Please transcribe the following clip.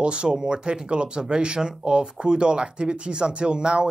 Also, more technical observation of crude oil activities until now.